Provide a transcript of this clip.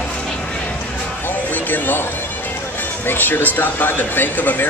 All weekend long. Make sure to stop by the Bank of America.